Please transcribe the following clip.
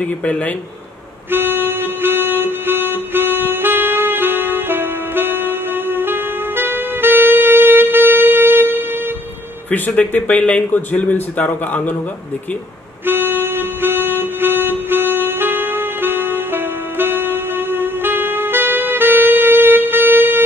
की पहली लाइन। फिर से देखते हैं पहली लाइन को, झिलमिल सितारों का आंगन होगा। देखिए।